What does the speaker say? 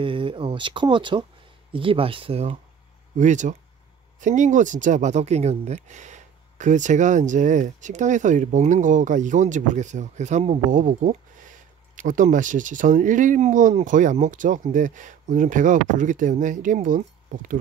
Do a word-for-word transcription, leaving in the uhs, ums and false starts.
어, 시커멓죠? 이게 맛있어요. 의외죠? 생긴 거 진짜 맛없게 생겼는데, 그 제가 이제 식당에서 먹는 거가 이건지 모르겠어요. 그래서 한번 먹어보고 어떤 맛일지. 저는 일 인분 거의 안 먹죠. 근데 오늘은 배가 부르기 때문에 일 인분 먹도록.